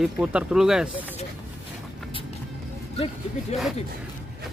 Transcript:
Diputar dulu guys.